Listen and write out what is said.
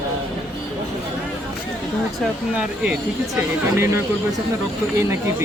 এটা হচ্ছে আপনার এ, ঠিক আছে? এটা নির্ণয় করবে হচ্ছে আপনার রক্ত এ নাকি বি।